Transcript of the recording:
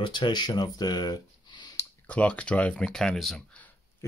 Rotation of the clock drive mechanism.